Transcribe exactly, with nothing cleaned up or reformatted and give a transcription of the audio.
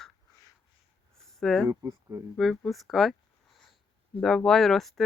Все, Випускай. Випускай. Давай, рости.